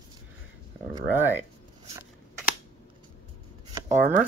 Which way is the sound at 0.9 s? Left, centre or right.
Centre.